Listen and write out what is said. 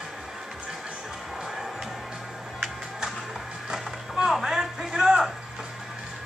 Come on, man, pick it up.